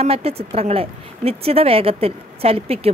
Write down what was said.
എണ്ണമറ്റ ചിത്രങ്ങളെ നിശ്ചിത വേഗത്തിൽ ചലിപ്പിക്കും.